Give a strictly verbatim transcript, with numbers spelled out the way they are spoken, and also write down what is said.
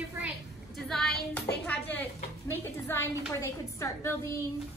Different designs. They had to make a design before they could start building.